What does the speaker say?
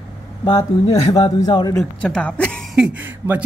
Ba túi rau đã được 180 mà.